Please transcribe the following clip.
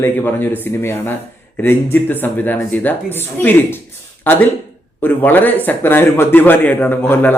പറഞ്ഞൊരു സിനിമയാണ് രഞ്ജിത്ത് സംവിധാനം ചെയ്ത സ്പിരിറ്റ്. അതിൽ ഒരു വളരെ ശക്തനായ ഒരു മദ്യപാനിയായിട്ടാണ് മോഹൻലാൽ.